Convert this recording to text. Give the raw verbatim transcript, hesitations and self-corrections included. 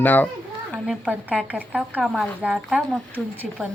नाव? आम्ही पण काय करता, कामाला जाता. मग तुमची पण.